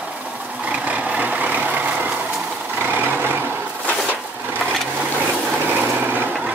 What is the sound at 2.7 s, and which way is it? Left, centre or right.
Vehicle, right.